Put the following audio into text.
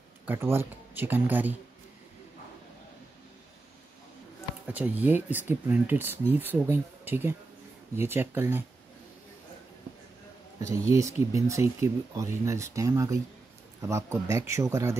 Cutwork chikankari. अच्छा, ये इसकी प्रिंटेड स्लीव्स हो गई, ठीक है, ये चेक कर लें। अच्छा, ये इसकी बिन सईद की ओरिजिनल स्टैम्प आ गई। अब आपको बैक शो करा दे।